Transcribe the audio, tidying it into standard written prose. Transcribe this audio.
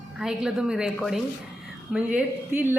ऐकलं तुम्ही रेकॉर्डिंग? म्हणजे ती.